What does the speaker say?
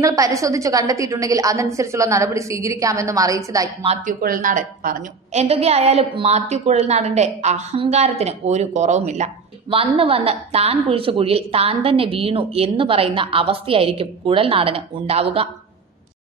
നിങ്ങൾ പരിശോധിച്ച് കണ്ടെത്തിയിട്ടുണ്ടെങ്കിൽ അതനുസരിച്ചുള്ള നടപടി സ്വീകരിക്കാമെന്നും അറിയിച്ചതായി മാത്യു കുഴൽനാടൻ പറഞ്ഞു. എന്തൊക്കെയായാലും മാത്യു കുഴൽനാടന്റെ അഹങ്കാരത്തിന് ഒരു കുറവുമില്ല. വന്ന് വന്ന് താൻ കുഴിച്ച കുഴിയിൽ താൻ തന്നെ വീണു എന്ന് പറയുന്ന അവസ്ഥയായിരിക്കും കുഴൽനാടന് ഉണ്ടാവുക.